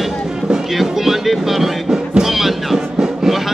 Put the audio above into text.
Qui est commandé par le commandant.